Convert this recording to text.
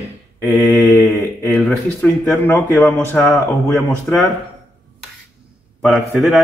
El registro interno que os voy a mostrar, para acceder a